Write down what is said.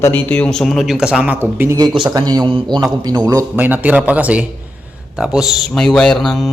Dito yung sumunod yung kasama ko, binigay ko sa kanya yung una kong pinulot. May natira pa kasi. Tapos may wire ng